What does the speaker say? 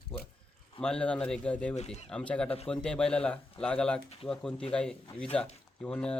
व मानलं जाणारे दैवत आहे. आमच्या गटात कोणत्याही बैलाला लागालाग किंवा कोणती काही विजा ही होण्या.